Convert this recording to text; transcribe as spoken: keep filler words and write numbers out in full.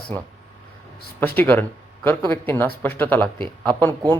असणं. स्पष्टीकरण: कर्क व्यक्तींना स्पष्टता लागते. आपण कोण?